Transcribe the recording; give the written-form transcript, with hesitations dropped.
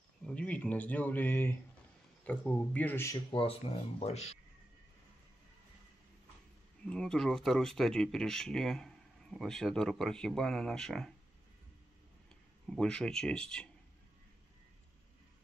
Удивительно, сделали ей такое убежище классное, большое. Ну вот уже во вторую стадию перешли. Ласиодора парахибана наша. Большая часть.